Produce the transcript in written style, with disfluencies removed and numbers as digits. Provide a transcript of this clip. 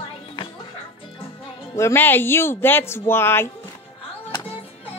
We're mad at you, that's why.